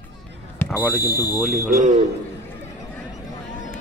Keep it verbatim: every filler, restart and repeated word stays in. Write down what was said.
আবারও কিন্তু গোলই হলো।